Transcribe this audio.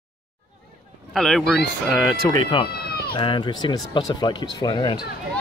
Hello, we're in Tilgate Park and we've seen this butterfly keeps flying around.